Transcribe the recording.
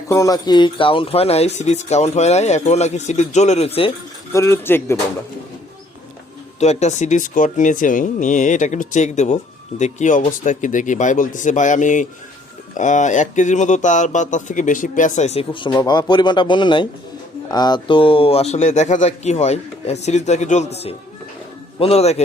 এখনও নাকি কাউন্ট হয় নাই, সিরিজ কাউন্ট হয় নাই, এখনও নাকি সিরিজ জ্বলে রয়েছে। তো একটু চেক দেবো আমরা। তো একটা সিরিজ কট নিয়েছি আমি, নিয়ে এটাকে একটু চেক দেবো, দেখি অবস্থা কি। দেখি ভাই বলতেছে, ভাই আমি 1 কেজির মতো তার বা তার থেকে বেশি প্যাঁচাইছে খুব সম্ভব, আমার পরিমাণটা মনে নাই। তো আসলে দেখা যাক কি হয়, সিরিজটা কি জ্বলতেছে। বন্ধুরা দেখেন।